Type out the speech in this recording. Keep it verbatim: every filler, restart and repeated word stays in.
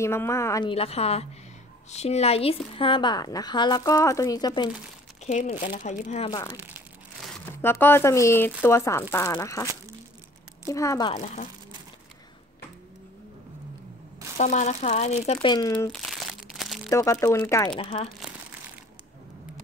มากๆ อันนี้ราคา ชิ้นละ ยี่สิบห้า บาทนะคะ แล้วก็ตัวนี้จะเป็นเค้กเหมือนกันนะคะ ยี่สิบห้า บาท แล้วก็จะมีตัวสามตานะคะ ยี่สิบห้า บาทนะคะ ต่อมานะคะ อันนี้จะเป็น ตัวการ์ตูนไก่นะคะ